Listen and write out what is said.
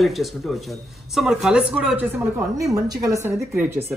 చేసుకుంటూ వచ్చారు. సో మన కలర్స్ కూడా వచ్చేసి మనకు అన్ని మంచి కలర్స్ అనేది క్రియేట్ చేశారు.